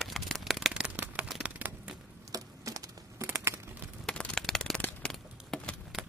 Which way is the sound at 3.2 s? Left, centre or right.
Right.